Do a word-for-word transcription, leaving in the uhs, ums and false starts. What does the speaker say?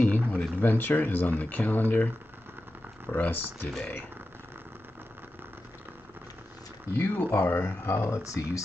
What adventure is on the calendar for us today. You are, uh, let's see, you